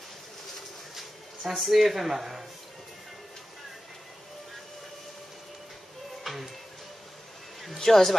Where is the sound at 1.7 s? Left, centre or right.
Centre.